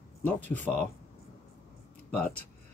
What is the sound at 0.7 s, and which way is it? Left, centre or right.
Speech, centre.